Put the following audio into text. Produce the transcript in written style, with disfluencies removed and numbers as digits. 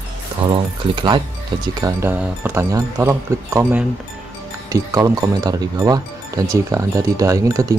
Tolong klik like, dan jika Anda pertanyaan, tolong klik komen di kolom komentar di bawah. Dan jika Anda tidak ingin ketinggalan